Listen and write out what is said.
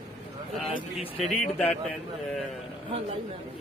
And we studied that.